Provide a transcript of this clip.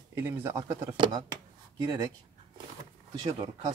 Elimizi arka tarafından girerek dışa doğru.